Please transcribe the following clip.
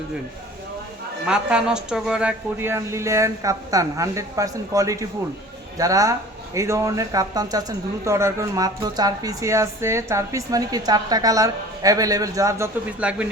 মাথা নষ্ট করা কোরিয়ান লিলেন কাপ্তান, 100% কোয়ালিটি ফুল। যারা এই ধরনের কাপ্তান চাচ্ছেন, দ্রুত অর্ডার করুন। মাত্র 4 পিসই আছে। 4 পিস মানে কি, চারটা কালার অ্যাভেলেবেল। যার যত পিস লাগবে।